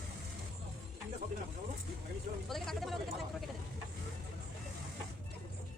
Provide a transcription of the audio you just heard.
ওদেরকে কাটতে বলো, ওদেরকে কেটে দে।